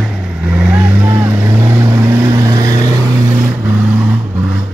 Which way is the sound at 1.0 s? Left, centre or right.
Right.